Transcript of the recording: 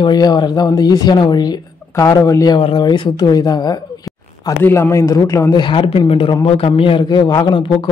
வழியாக வர்றது தான் வந்து ஈஸியான வழி. காரை வழியாக வர்ற வழி சுற்று வழி தாங்க. அது இல்லாமல் இந்த ரூட்டில் வந்து ஹேர்பின் பெண்டு ரொம்ப கம்மியாக இருக்குது. வாகன.